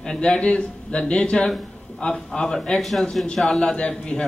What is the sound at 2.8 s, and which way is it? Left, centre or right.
A man's voice, centre.